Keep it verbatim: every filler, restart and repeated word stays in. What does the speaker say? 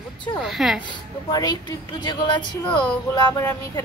বুঝছো? হ্যাঁ। তো পরে একটু একটু যেগুলো ছিল ওগুলো আবার আমি এখানে।